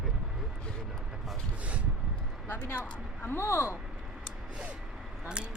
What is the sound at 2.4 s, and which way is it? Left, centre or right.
Speech, left.